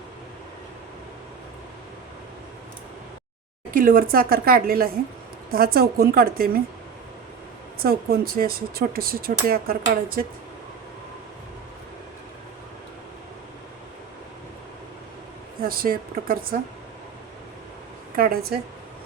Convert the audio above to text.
किलोवरचा आकार काढलेला आहे, तर हा चौकोन काढते मी. चौकोनचे असे छोटेसे छोटे आकार काढायचे. असे प्रकारचा काढायचे.